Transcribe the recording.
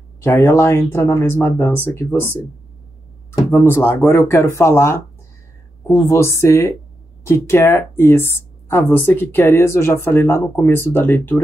Que aí ela entra na mesma dança que você. Vamos lá, agora eu quero falar com você que quer ex. Ah, você que quer ex, eu já falei lá no começo da leitura.